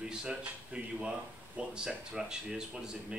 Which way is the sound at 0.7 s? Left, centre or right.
Centre.